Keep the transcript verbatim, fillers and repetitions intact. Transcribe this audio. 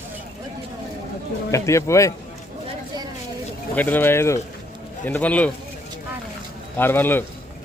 గట్టి చెప్పు బాయ్. ఒకటి ఇరవై ఐదు. ఎన్ని పనులు? ఆరు పనులు.